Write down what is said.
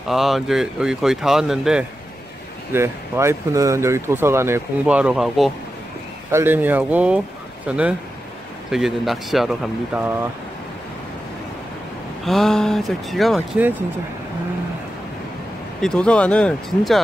아, 이제 여기 거의 다 왔는데, 이제 와이프는 여기 도서관에 공부하러 가고, 딸내미하고 저는 저기 이제 낚시하러 갑니다. 아, 진짜 기가 막히네 진짜. 이 도서관은 진짜.